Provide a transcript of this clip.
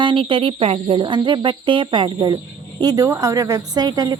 Sanitary ಪ್ಯಾಡ್ಗಳು ಅಂದರೆ ಬಟ್ಟೆಯ ಪ್ಯಾಡ್ಗಳು. ಇದು ಅವರ ವೆಬ್ಸೈಟಲ್ಲಿ.